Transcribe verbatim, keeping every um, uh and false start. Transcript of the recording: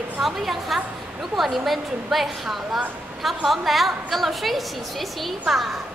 พร้อมหรือยังคะ如果你们准备好了ถ้าพร้อมแล้ว跟老师一起学习吧。